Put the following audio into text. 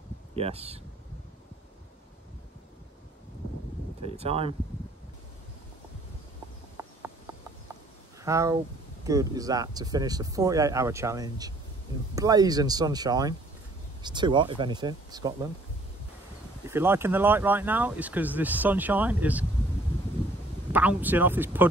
Yes. Take your time. How good is that to finish the 48-hour challenge in blazing sunshine? It's too hot, if anything, Scotland. If you're liking the light right now, it's because this sunshine is bouncing off this puddle.